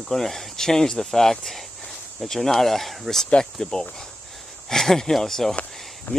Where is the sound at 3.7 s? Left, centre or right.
Centre.